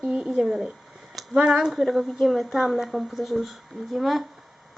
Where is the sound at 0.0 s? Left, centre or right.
Centre.